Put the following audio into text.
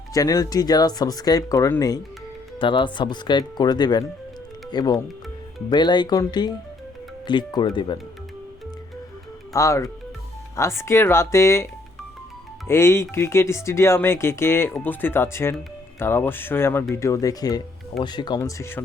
চ্যানেলটি যারা সাবস্ক্রাইব করেননি তারা সাবস্ক্রাইব করে দেবেন এবং বেল আইকনটি ক্লিক করে দেবেন। আর আজকের রাতে এই ক্রিকেট স্টেডিয়ামে কে কে উপস্থিত আছেন তারা অবশ্যই আমার ভিডিও দেখে অবশ্যই কমেন্ট সেকশন।